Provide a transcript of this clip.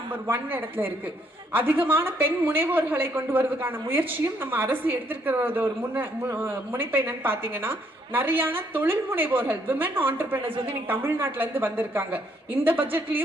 Number 1 இடத்துல இருக்கு. அதிகமான பெண் முனைவோர்களை கொண்டு வருவதற்கான முயற்சியும் நம்ம அரசு எடுத்திருக்கிறது. ஒரு முனைப்பு என்னன்னு பாத்தீங்கன்னா, நிறையான தொழில் முனைவோர்கள், விமன் ஆண்டர்பிரினர்ஸ் வந்து இன்னைக்கு தமிழ்நாட்டுல இருந்து வந்திருக்காங்க. இந்த பட்ஜெட்லயும்.